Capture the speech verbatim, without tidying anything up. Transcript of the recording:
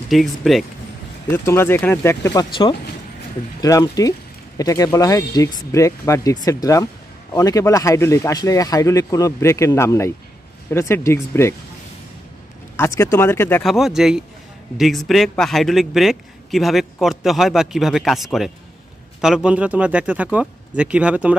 Disc brake, এই যে তোমরা যে এখানে দেখতে পাচ্ছ ড্রামটি, এটাকে বলা হয় ডিস্ক ব্রেক বা ডিস্কের ড্রাম। অনেকে বলে হাইড্রোলিক, আসলে এই হাইড্রোলিক কোনো ব্রেকের নাম নাই, এটা হচ্ছে ডিস্ক ব্রেক। আজকে তোমাদেরকে দেখাবো যে এই ডিস্ক ব্রেক বা হাইড্রোলিক ব্রেক কিভাবে করতে হয় বা কিভাবে কাজ করে। তাহলে বন্ধুরা তোমরা দেখতে থাকো যে কিভাবে তোমরা।